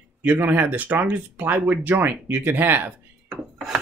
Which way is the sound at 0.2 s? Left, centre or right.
Right.